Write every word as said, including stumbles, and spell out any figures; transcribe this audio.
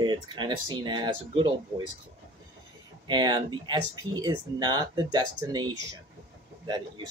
It's kind of seen as a good old boys club. And the S P is not the destination that it used